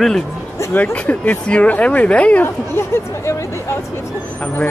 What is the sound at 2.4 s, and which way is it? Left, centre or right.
Speech, left.